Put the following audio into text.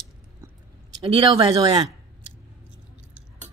Đi đâu về rồi à?